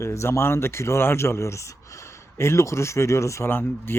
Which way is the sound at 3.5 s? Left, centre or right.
Left.